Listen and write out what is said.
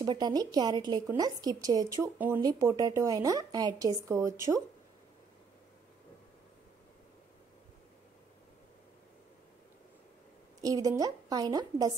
బఠానీ క్యారెట్ లేకుండా స్కిప్ చేయొచ్చు, ఓన్లీ పొటాటో అయినా యాడ్ చేసుకోవచ్చు. ఈ విధంగా పైన డస్ట్.